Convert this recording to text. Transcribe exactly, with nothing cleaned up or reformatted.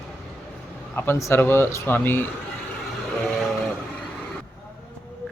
आपण सर्व स्वामी.